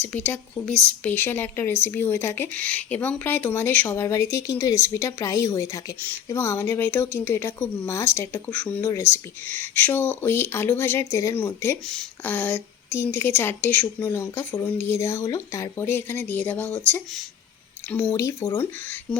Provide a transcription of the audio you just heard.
রেসিপিটা খুবই স্পেশাল একটা রেসিপি হয়ে থাকে এবং প্রায় তোমাদের সবার বাড়িতেই কিন্তু রেসিপিটা প্রায়ই হয়ে থাকে এবং আমাদের বাড়িতেও কিন্তু এটা খুব মাস্ট একটা খুব সুন্দর রেসিপি। সো ওই আলু ভাজার তেলের মধ্যে 3 থেকে 4টে শুকনো লঙ্কা ফোড়ন দিয়ে দেওয়া হলো। তারপরে এখানে দিয়ে দেওয়া হচ্ছে মৌরি ফোড়ন।